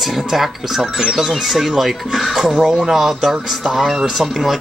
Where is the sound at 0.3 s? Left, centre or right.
Centre.